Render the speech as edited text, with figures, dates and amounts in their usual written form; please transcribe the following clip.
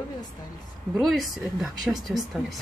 Брови остались. Брови, да, к счастью, остались.